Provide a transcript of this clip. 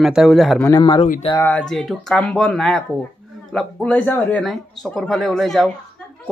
এটা বোলে হাৰমনিয়াম মাৰোঁ। এতিয়া যিহেতু কাম বন নাই, আকৌ অলপ ওলাই যাওঁ আৰু এনেই চকৰ ফালে ওলাই যাওঁ।